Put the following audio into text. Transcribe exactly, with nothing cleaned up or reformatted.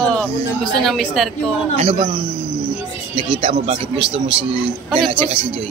Gusto ng mister ko. Ano bang nakita mo, bakit gusto mo si Dan at saka si Joy?